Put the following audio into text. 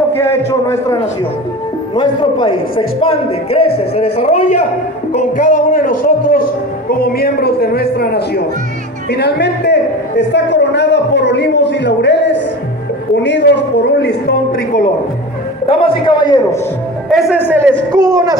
Que ha hecho nuestra nación, nuestro país, se expande, crece, se desarrolla con cada uno de nosotros como miembros de nuestra nación. Finalmente, está coronada por olivos y laureles unidos por un listón tricolor. Damas y caballeros, ese es el escudo nacional.